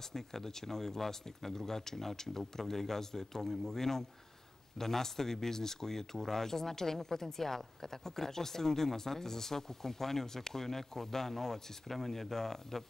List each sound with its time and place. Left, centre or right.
0.1 s speech: centre